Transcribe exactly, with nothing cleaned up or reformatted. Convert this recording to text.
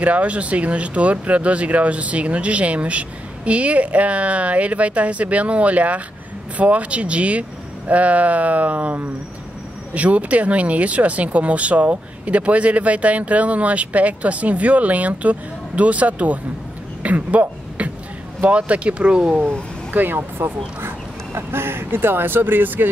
Graus do signo de Touro para doze graus do signo de Gêmeos. E uh, ele vai estar recebendo um olhar forte de uh, Júpiter no início, assim como o Sol, e depois ele vai estar entrando num aspecto assim violento do Saturno. Bom, volta aqui pro canhão, por favor. Então, é sobre isso que a